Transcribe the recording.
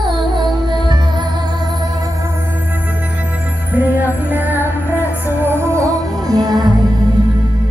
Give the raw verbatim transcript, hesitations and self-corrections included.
งาม เรื่องนามพระสงฆ์ใหญ่